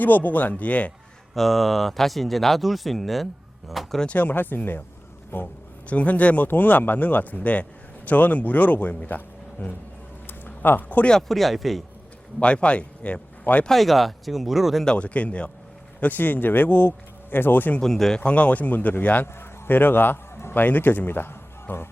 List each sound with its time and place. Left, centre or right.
0.0 s speech: left
1.4 s speech: centre
4.1 s a man's voice: left
5.9 s speech: left
10.2 s a sound: left
11.3 s speech: centre
12.4 s speech: left
13.7 s speech: centre
14.8 s speech: left
16.0 s speech: left
17.7 s speech: centre
18.2 s speech: left
19.4 s a sound: left
20.6 s speech: left